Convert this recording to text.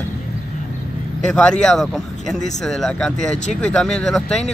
Es variado, como quien dice, de la cantidad de chicos y también de los técnicos.